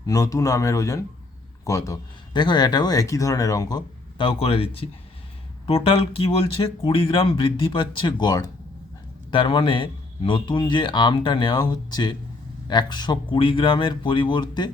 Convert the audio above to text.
নতুন আমের ওজন কত? দেখো, এটাও একই ধরনের অঙ্ক, তাও করে দিচ্ছি। টোটাল কি বলছে? 20 গ্রাম বৃদ্ধি পাচ্ছে গড়। তার মানে নতুন যে আমটা নেওয়া হচ্ছে 120 গ্রামের পরিবর্তে।